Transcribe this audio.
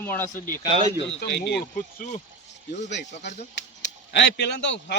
માણસો દેખાય તો કહી તો હું દે. ઓળખું જ છું. એવું ભાઈ, પકડજો. એ પેલા તો.